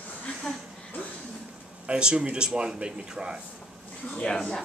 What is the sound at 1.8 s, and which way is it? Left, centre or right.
Speech, right.